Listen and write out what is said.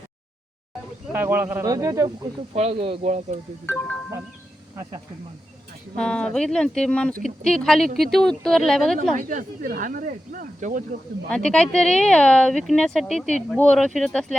काय गोळा करायला? कसं फळ गोळा करतो. असे असतात माणसं. हा, बघितलं ना, ते माणूस किती खाली किती उतरलाय बघितलं. आणि ते काहीतरी विकण्यासाठी ते बोर फिरत असले.